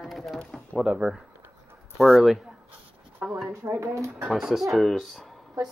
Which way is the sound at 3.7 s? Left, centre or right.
Right.